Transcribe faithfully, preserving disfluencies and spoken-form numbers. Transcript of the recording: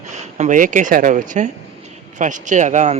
நம்ம ஏகே சாரை வச்சு ஃபஸ்ட்டு அதான்.